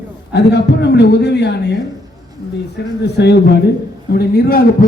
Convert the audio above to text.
அதுக்கப்புறம் நம்முடைய உதவி ஆணையர், நம்முடைய சிறந்த செயல்பாடு, நம்முடைய நிர்வாக.